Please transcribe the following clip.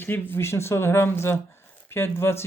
Хліб 800 грам за 5,20.